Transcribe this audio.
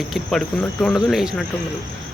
పడుకున్నట్టు ఉండదు, లేచినట్టు ఉండదు.